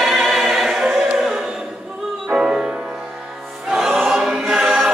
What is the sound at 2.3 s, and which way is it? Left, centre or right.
Music, centre.